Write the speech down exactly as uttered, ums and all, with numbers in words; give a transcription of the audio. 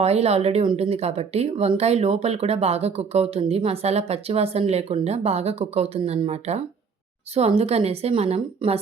Oil already ఉంటుంది కాబట్టి వంకాయ లోపల కూడా బాగా కుక్ అవుతుంది. మసాలా పచ్చి వాసన లేకుండా బాగా కుక్ అవుతుందన్నమాట. సో అందుకనేసి మనం.